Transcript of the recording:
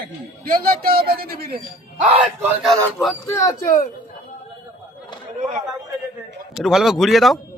1.5 লাখ টাকা বেঁধে দিবি রে। আর কলকাতার ভর্তি আছে। একটু ভালোভাবে ঘুরিয়ে দাও।